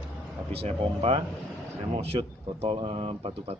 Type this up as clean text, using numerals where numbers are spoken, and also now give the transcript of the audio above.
Habis saya pompa, saya mau shoot botol batu-batu.